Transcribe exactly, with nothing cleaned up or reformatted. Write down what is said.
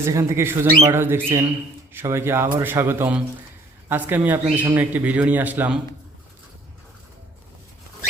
যেখান থেকে Sujan bird house দেখছেন সবাইকে আবারও স্বাগতম। আজকে আমি আপনাদের সামনে একটি ভিডিও নিয়ে আসলাম।